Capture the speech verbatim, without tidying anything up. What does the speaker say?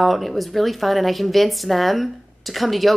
And it was really fun, and I convinced them to come to yoga.